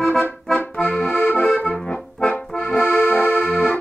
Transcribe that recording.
(no speech)